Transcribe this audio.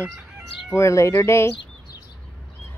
For a later day.